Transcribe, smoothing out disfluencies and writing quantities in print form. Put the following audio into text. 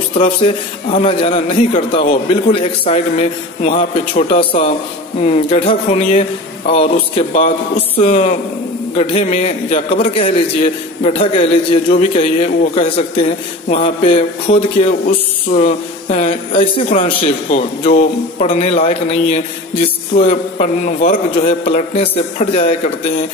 तरफ से आना जाना नहीं करता हो, बिल्कुल एक साइड में वहाँ पे छोटा सा गड्ढा खोनिए और उसके बाद उस गड्ढे में, या कब्र कह लीजिए, गड्ढा कह लीजिए, जो भी कहिए वो कह सकते हैं, वहाँ पे खोद के उस ऐसे कुरान शरीफ को जो पढ़ने लायक नहीं है, जिसको वर्क जो है पलटने से फट जाया करते हैं।